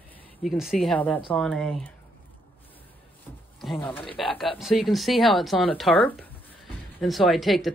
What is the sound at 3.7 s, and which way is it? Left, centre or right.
Speech, centre.